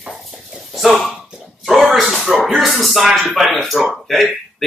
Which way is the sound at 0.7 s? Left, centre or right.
Centre.